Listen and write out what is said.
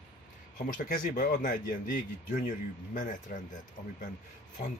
Ha most a kezébe adná egy ilyen régi, gyönyörű menetrendet, amiben